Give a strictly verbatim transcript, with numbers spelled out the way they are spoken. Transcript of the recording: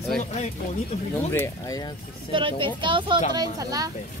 No, hombre, allá. Pero el pescado solo trae ensalada.